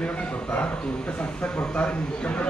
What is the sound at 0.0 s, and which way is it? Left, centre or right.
A man's voice, left.